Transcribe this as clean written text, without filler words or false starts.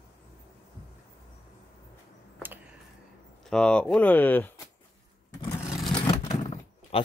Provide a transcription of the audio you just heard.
자, 오늘.